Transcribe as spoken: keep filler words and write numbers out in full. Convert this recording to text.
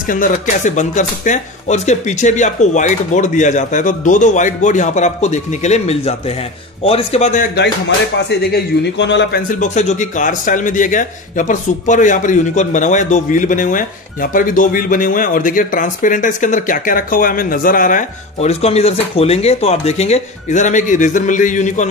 इसके अंदर रख के ऐसे बंद कर सकते हैं। और इसके पीछे भी आपको व्हाइट बोर्ड दिया जाता है, तो दो दो व्हाइट बोर्ड यहाँ पर आपको देखने के लिए मिल जाते हैं। और इसके बाद है गाइस हमारे पास ये देखिए यूनिकॉर्न वाला पेंसिल बॉक्स है जो कि कार स्टाइल में दिया गया है। यहाँ पर सुपर यहाँ पर यूनिकॉर्न बना हुआ है, दो व्हील बने हुए हैं, यहाँ पर भी दो व्हील बने हुए हैं। और देखिए ट्रांसपेरेंट है, इसके अंदर क्या क्या रखा हुआ है हमें नजर आ रहा है। और इसको हम इधर से खोलेंगे तो आप देखेंगे इधर हमें एक इरेजर मिल रही है यूनिकॉर्न।